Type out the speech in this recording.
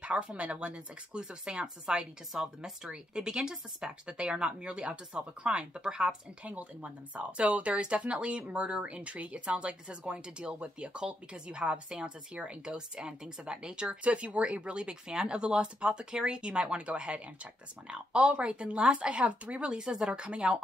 powerful men of London's exclusive seance society to solve the mystery, they begin to suspect that they are not merely out to solve a crime, but perhaps entangled in one themselves. So there is definitely murder intrigue. It sounds like this is going to deal with the occult because you have seances here and ghosts and things of that nature. So if you were a really big fan of The Lost Apothecary, you might want to go ahead and check this one out. All right, then last I have three releases that are coming out